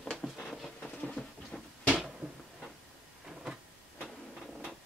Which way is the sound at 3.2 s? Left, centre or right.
Centre.